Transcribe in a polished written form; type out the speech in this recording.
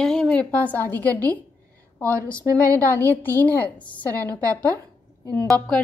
है मेरे पास आधी गड्डी और उसमें मैंने डाली है 3 है सेरानो पेपर। इन चॉप कर।